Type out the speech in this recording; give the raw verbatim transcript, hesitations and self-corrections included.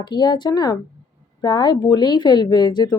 তাকিয়ে আছে না, প্রায় বলেই ফেলবে যে।